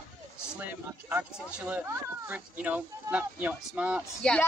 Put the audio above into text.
Slim, articulate, you know, not, you know, smart. Yeah.